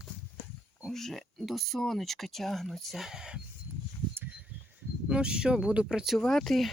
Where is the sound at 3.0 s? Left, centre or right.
Centre.